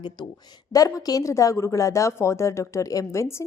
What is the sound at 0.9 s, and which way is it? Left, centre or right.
A woman's voice, left.